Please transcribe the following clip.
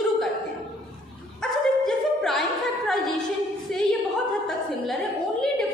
शुरू करते हैं। अच्छा, जैसे प्राइम फैक्टराइजेशन से ये बहुत हद तक सिमिलर है, ओनली।